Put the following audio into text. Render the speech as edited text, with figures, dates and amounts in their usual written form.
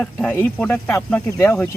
এই প্রোডাক্টটা আপনাকে দেওয়া হয়েছে।